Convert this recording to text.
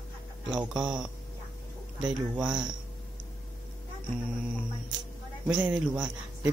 เราก็ได้รู้ว่า ไม่ใช่ได้รู้ว่าได้